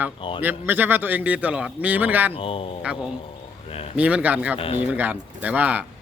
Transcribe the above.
อ๋อ ไม่ใช่ว่าตัวเองดีตลอดมีเหมือนกัน อ๋อ ครับผม นะ มีเหมือนกันครับ มีเหมือนกัน แต่ว่า